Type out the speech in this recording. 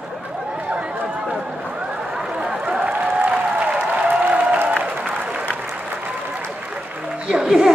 Yes!